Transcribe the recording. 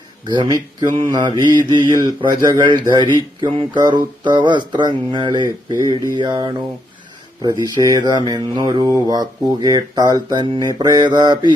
ഗമിക്കുന്ന വീതിയിൽ പ്രജകൾ ധരിക്കും കറുത്ത വസ്ത്രങ്ങളെ പേടിയാണോ? പ്രതിഷേധമെന്നൊരു വാക്കുകേട്ടാൽ തന്നെ പ്രേത.